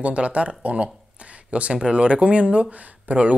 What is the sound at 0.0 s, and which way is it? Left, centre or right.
Speech, right.